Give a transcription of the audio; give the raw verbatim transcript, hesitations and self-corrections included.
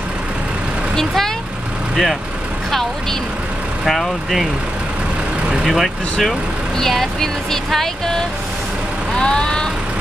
In Thai? Yeah. เขาดิน Khao Ding. Did you like the zoo? Yes, we will see tiger. Uh,